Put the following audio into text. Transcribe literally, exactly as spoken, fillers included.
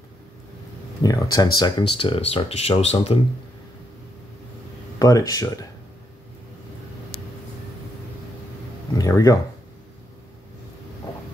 you know, ten seconds to start to show something, but it should. And here we go.